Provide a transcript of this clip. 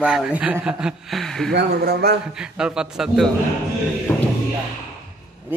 Bal nih. Iqbal mau berapa, Bal? 041.